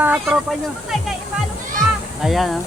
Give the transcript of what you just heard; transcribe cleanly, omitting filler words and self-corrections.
Tropa nyo. Ayan, oh.